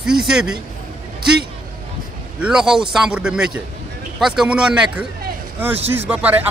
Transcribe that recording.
Fichier bi ci loxow chambre de métier, parce que mënoo nekk un juge ba pare.